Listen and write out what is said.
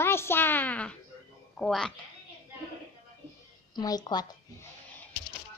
Вася! Кот. Мой кот.